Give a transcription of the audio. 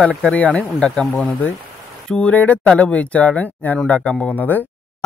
തലക്കറിയാണ് ഉണ്ടാക്കാൻ പോകുന്നത്. ചൂരയുടെ തല ഉപയോഗിച്ചാണ് ഞാൻ ഉണ്ടാക്കാൻ പോകുന്നത്.